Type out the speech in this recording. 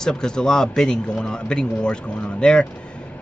Because there's a lot of bidding going on, bidding wars going on there.